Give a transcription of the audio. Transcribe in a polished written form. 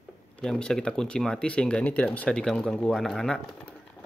yang bisa kita kunci mati sehingga ini tidak bisa diganggu-ganggu anak-anak.